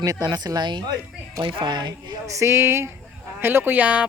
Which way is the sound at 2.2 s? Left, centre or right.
Right.